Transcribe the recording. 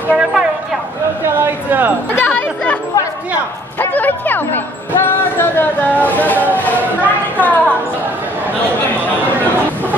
有人抱人脚，又掉到一只了，掉到一只了，跳，它只会跳没？哒哒哒哒哒哒。那个。